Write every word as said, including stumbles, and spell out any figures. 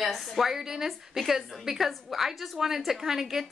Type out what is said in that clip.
Yes. Why you're doing this? Because because I just wanted to kind of get.